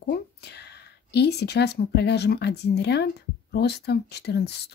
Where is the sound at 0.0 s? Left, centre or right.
Left.